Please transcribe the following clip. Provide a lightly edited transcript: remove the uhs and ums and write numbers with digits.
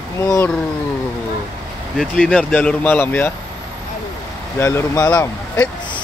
Makmur. Jetliner jalur malam ya. Jalur malam. Eits.